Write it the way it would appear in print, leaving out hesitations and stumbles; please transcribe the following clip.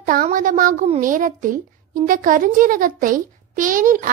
தாமதமாகும் நேரத்தில் இந்த கருஞ்சீரகத்தை தேனில்.